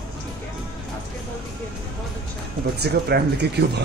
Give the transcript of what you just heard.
ठीक है, बास्केटबॉल भी खेल रही हूँ, बहुत अच्छा है। बच्चे का प्राइम लेके क्यों?